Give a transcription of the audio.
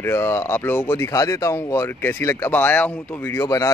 आप लोगों को दिखा देता हूँ और कैसी लगता। अब आया हूँ तो वीडियो बना।